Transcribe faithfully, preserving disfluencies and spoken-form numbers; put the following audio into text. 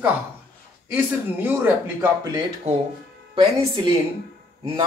कहा। इस new replica plate को पेनिसिलिन।